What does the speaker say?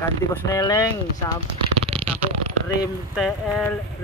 Ganti persneleng sampai rem TL.